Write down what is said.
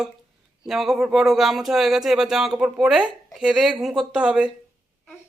জামা কাপড় পরো, গা মোছা হয়ে গেছে, এবার জামা কাপড় পরে খেয়ে দিয়ে ঘুম করতে হবে।